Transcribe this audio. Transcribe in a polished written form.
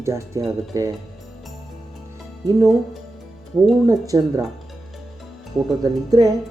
ಜಾಸ್ತಿ ಆಗುತ್ತೆ. ಇನ್ನು ಪೂರ್ಣಚಂದ್ರ ಫೋಟೋದಲ್ಲಿದ್ದರೆ.